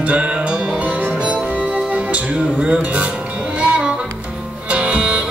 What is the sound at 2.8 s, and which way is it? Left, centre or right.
Music, right.